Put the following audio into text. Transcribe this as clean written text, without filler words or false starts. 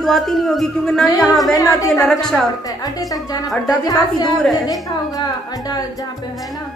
तो आती नहीं होगी क्योंकि ना यहाँ वैन आती है ना रिक्शा। अड्डे तक जाना अड्डा भी काफी दूर है। देखा होगा अड्डा जहाँ पे है ना।